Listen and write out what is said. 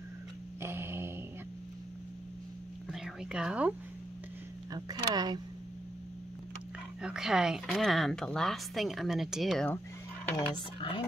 There we go. Okay. Okay, and the last thing I'm going to do is I'm